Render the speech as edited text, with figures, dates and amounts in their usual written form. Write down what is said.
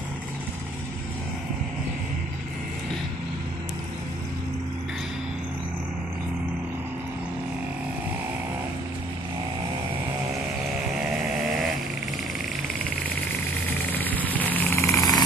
(no speech)